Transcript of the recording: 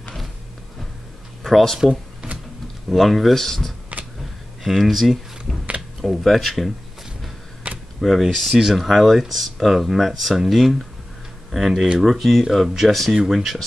Prospal, Lundqvist, Hainsey, Ovechkin. We have a season highlights of Mats Sundin and a rookie of Jesse Winchester.